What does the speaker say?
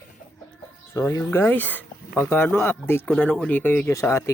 So ayun guys, pag ano, update ko na lang uli kayo dyan sa ating